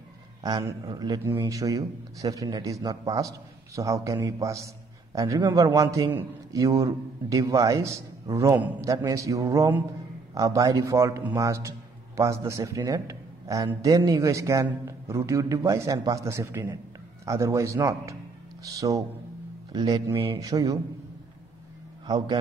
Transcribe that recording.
And let me show you, safety net is not passed. So how can we pass? And remember one thing, your device ROM, that means your ROM by default must pass the safety net, and then you guys can root your device and pass the safety net, otherwise not. So let me show you how can.